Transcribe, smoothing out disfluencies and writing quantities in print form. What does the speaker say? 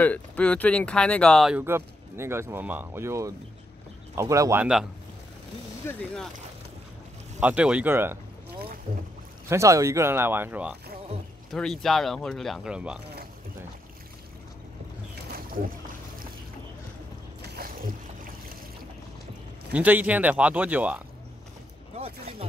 不是最近开那个有个那个什么嘛，我就跑过来玩的。你一个人啊？啊，对，我一个人。哦。很少有一个人来玩是吧？哦。都是一家人或者是两个人吧。对。您这一天得滑多久啊？到这里。